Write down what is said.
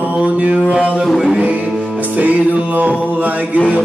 On your other way, I stayed alone like you.